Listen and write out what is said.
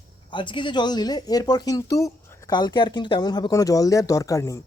আজকে যে জল দিলে এরপর কিন্তু কালকে আর কিন্তু তেমনভাবে কোনো জল দেওয়ার দরকার নেই।